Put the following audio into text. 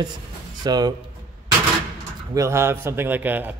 So we'll have something like a